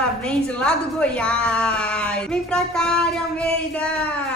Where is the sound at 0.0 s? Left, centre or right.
Centre.